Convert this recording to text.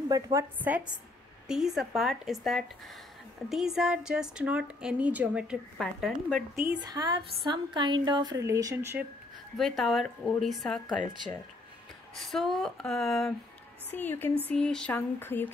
But what sets these apart is that these are just not any geometric pattern, but these have some kind of relationship with our Odisha culture. So see, you can see Shankh, you